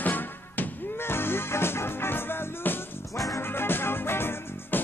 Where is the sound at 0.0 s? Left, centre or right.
Left.